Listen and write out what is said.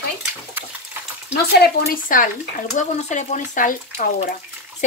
No se le pone sal, al huevo no se le pone sal ahora.